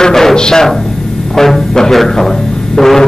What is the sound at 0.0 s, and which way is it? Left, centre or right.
Music, centre.